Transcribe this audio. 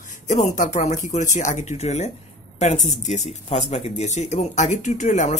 এবং তারপর আমরা কি করেছি, আগের টিউটোরিয়ালে প্যারেন্থেসিস দিয়েছি, ফার্স্ট ব্র্যাকেট দিয়েছি, এবং আগের টিউটোরিয়ালে আমরা